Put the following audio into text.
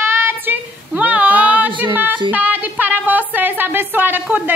Uma ótima tarde para vocês, abençoada com Deus.